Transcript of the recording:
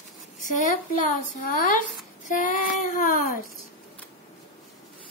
Say plus horse, say horse.